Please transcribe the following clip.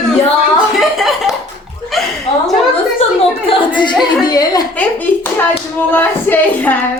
Ya. Çok nasıl nokta atışı hediyeler. Hep ihtiyacım olan şeyler.